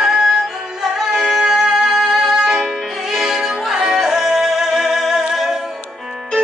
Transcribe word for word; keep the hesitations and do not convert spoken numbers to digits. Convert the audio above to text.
The light in the world.